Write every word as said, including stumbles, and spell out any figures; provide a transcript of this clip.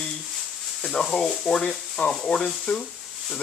In the whole audience, um, audience too?